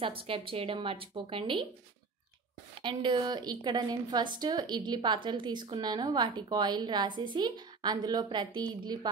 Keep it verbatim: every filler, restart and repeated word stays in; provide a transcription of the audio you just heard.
Subscribe చేయడం మర్చిపోకండి. And ఇక్కడ నేను ఫస్ట్ ఇడ్లీ పాత్రలు తీసుకున్నాను. వాటికి ఆయిల్ రాసేసి అందులో ప్రతి ఇడ్లీ